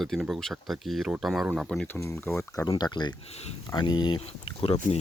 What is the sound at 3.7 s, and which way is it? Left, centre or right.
Speech, left.